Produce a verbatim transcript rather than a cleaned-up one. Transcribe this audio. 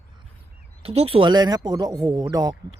ทุกๆสวนเลยนะครับปรากฏว่าโอ้โหดอก